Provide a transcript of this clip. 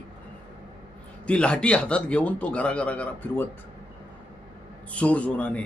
ती लाठी हातात घेऊन तो गरा गरा गरा फिरवत जोरजोराने.